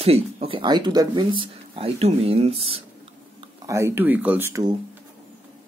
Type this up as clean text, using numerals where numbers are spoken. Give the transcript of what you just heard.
3. Okay, I2, that means I2 means I2 equals to